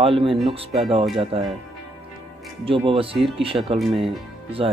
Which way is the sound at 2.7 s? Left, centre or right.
Right.